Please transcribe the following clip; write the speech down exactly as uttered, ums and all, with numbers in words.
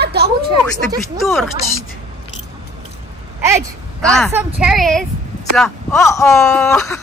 Double cherry. Өстө битүү ургач шүү дээ. Edge, got Ah. some cherries. За. Оо.